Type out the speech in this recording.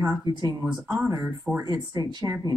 Hockey team was honored for its state championship.